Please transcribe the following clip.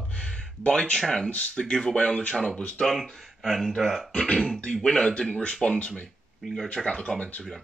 By chance, the giveaway on the channel was done, and the winner didn't respond to me. You can go check out the comments if you don't.